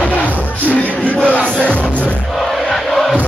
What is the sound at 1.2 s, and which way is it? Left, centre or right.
Music, left.